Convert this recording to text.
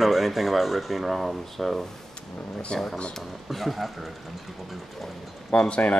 Know anything about ripping ROMs, so I can't comment on it. You don't have to rip them, people do it for you. Well, I'm saying.